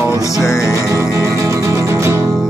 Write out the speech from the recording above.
Same.